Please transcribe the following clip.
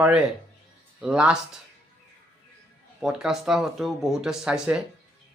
পাৰে লাষ্ট পডকাষ্টটা হয়তো বহুতে চাইছে।